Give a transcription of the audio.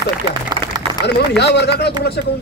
टक्के आहे. आणि म्हणून या वर्गाकडे दुर्लक्ष करून.